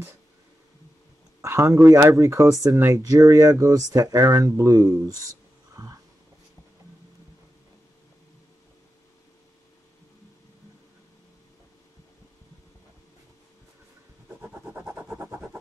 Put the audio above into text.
Hungary, Ivory Coast, and Nigeria goes to Aaron Blues.